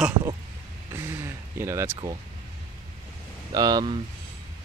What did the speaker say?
You know, that's cool.